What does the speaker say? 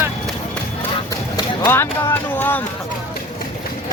આમ કરવાનું આમ.